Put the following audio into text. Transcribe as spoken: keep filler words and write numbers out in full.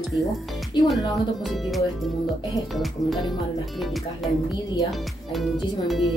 Y bueno, el lado no tan positivo de este mundo es esto, los comentarios malos, las críticas, la envidia. Hay muchísima envidia.